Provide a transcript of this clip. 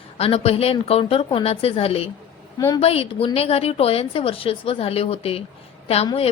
अन पहिले एन्काउंटर कोणाचे झाले? मुंबईत गुन्हेगारी टोळ्यांचे वर्चस्व झाले होते. त्यामुळे.